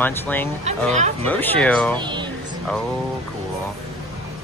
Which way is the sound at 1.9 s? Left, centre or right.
Centre.